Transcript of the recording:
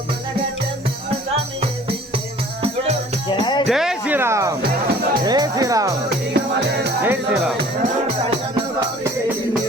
Jai Sriram, Jai Sriram, Jai Sriram.